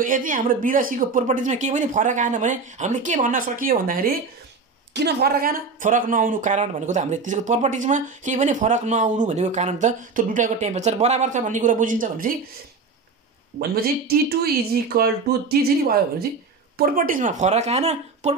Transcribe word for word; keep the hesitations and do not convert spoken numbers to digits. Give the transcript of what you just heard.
यदि हाम्रो बी र सीको प्रोपर्टिजमा केही पनि फरक आएन भने हामीले के भन्न सकियो भन्दाखेरि किन फरक आएन? फरक नआउनु कारण भनेको त हामीले त्यसको प्रोपर्टिजमा केही पनि फरक नआउनु भनेको कारण त त्यो दुइटाको टेम्परेचर बराबर छ भन्ने कुरा बुझिन्छ। भनेपछि भनेपछि T two is equal to T three भयो भनेपछि प्रोपर्टिजमा फरक आएन।